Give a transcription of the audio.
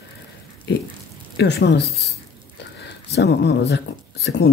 I još malo, samo malo za sekundu.